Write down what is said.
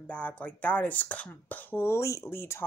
Back. Like, that is completely